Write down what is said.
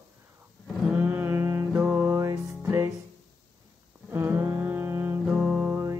1, 2, 3. 1, 2.